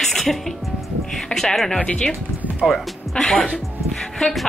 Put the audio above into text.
Just kidding. Actually, I don't know. Did you? Oh yeah. Twice. Oh.